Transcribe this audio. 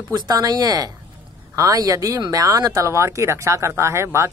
पूछता नहीं है। हाँ, यदि म्यान तलवार की रक्षा करता है, बात।